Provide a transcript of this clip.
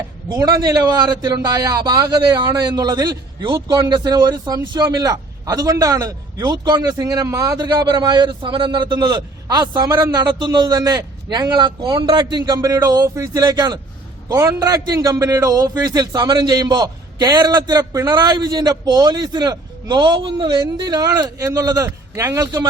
ഗുണനിലവാരത്തിലുണ്ടായ അപാകതയാണ് എന്നുള്ളതിൽ യൂത്ത് കോൺഗ്രസിന് ഒരു സംശയവുമില്ല. അതുകൊണ്ടാണ് യൂത്ത് കോൺഗ്രസ് ഇങ്ങനെ മാതൃകാപരമായ ഒരു സമരം നടത്തുന്നത്. ആ സമരം നടത്തുന്നത് തന്നെ ഞങ്ങൾ ആ കോൺട്രാക്ടിംഗ് കമ്പനിയുടെ ഓഫീസിലേക്കാണ്. കോൺട്രാക്ടിംഗ് കമ്പനിയുടെ ഓഫീസിൽ സമരം ചെയ്യുമ്പോൾ കേരളത്തിലെ പിണറായി വിജയന്റെ പോലീസിന് നോവുന്നത് എന്തിനാണ് എന്നുള്ളത് ഞങ്ങൾക്ക്.